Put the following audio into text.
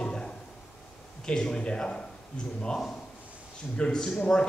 Did that. Occasionally Dad, usually Mom. She would go to the supermarket.